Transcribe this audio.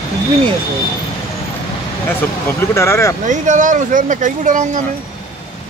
कुछ भी नहीं है सर। नहीं, सब पब्लिक को डरा रहे हैं आप? नहीं डरा रहा हूँ सर, मैं कहीं को डराऊंगा मैं।